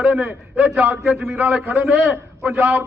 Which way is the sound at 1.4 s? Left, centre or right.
Right.